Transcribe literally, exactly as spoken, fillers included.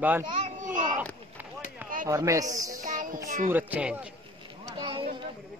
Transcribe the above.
Ball और miss, खूबसूरत change.